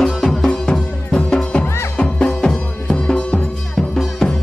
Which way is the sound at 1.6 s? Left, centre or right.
Left.